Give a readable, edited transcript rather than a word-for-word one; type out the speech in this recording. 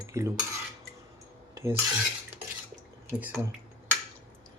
Kilo, ঠিক আছে, দেখছো?